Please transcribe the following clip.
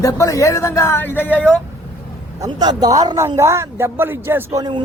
దెబ్బలు ఏ విధంగా ఇదయ్యాయో, అంత దారుణంగా దెబ్బలు ఇచ్చేసుకొని.